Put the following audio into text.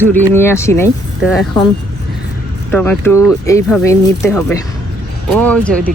ঝুড়ি নিয়ে আসি নাই, তো এখন টমেটো এইভাবে নিতে হবে। ওই যে ওইদিকে।